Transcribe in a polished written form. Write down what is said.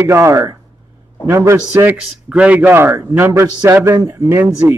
Greg R. Number 6, Greg R. Number 7, Minzy.